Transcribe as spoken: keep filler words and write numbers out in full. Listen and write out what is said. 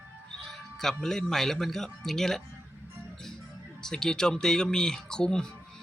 กลับมาเล่นใหม่แล้วมันก็อย่างเงี้ยแหละ skill โจมตีก็มีคุม